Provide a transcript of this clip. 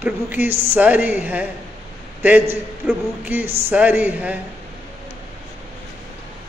प्रभु की सारी है, तेज प्रभु की सारी है।